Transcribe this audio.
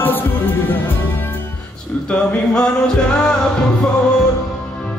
Oscuridad. Suelta mi mano ya, por favor.